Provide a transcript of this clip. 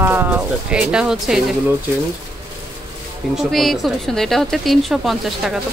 এটা হচ্ছে এই যে চেনগুলো চেঞ্জ, খুবই খুবই সুন্দর। এটা হচ্ছে 350 টাকা। তো।